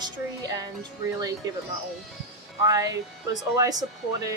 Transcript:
And really give it my all. I was always supported.